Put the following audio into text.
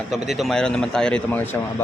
So dito mayroon naman tayo rito mga guys, mga.